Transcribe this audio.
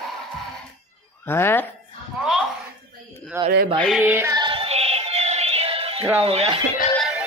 हैं? अरे भाई ये खराब हो गया।